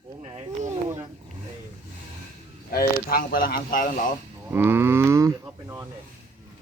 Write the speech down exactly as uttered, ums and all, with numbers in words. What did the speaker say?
วงไหนวงนู้นนะ ไอ้ทางไปละหารทรายนั่นเหรอ อืม เดี๋ยวเขาไปนอนเนี่ย